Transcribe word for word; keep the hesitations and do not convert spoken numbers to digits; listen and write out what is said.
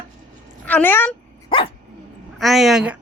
Ano yan? Ay,